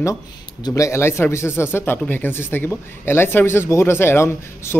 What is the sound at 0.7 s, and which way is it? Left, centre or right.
Speech, left.